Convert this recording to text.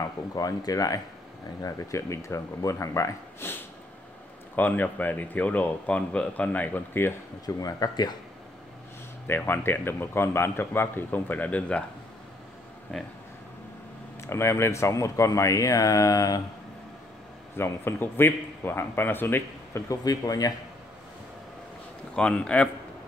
Cũng có những cái lãi. Đấy là cái chuyện bình thường của buôn hàng bãi. Con nhập về thì thiếu đồ, con vỡ con này con kia, nói chung là các kiểu. Để hoàn thiện được một con bán cho các bác thì không phải là đơn giản. Đấy. Hôm nay em lên sóng một con máy dòng phân khúc VIP của hãng Panasonic, phân khúc VIP các bác nhé. Con F.